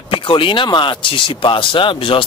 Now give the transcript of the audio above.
Piccolina, ma ci si passa, bisogna.